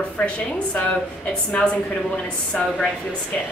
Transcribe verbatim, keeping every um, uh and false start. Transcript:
Refreshing, so it smells incredible and is so great for your skin.